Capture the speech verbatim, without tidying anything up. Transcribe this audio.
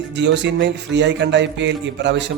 ജിയോ സിനിമയിൽ ഫ്രീ ആയി കണ്ട I P L ഇപ്രാവശ്യം.